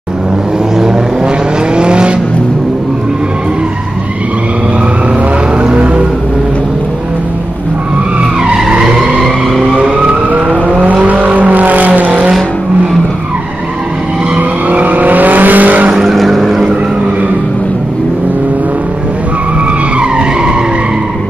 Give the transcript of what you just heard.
(no speech)